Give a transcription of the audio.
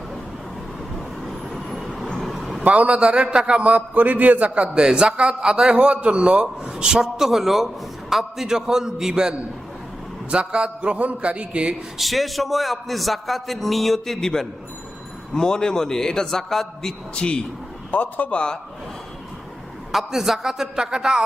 পাওনাদারের টাকা মাফ করে দিয়ে জাকাত দেয়। জাকাত আদায় হওয়ার জন্য শর্ত হলো, আপনি যখন দিবেন জাকাত গ্রহণকারীকে, সে সময় আপনি জাকাতের নিয়তে দিবেন, মনে মনে এটা জাকাত দিচ্ছি, অথবা আপনি জাকাতের টাকাটা।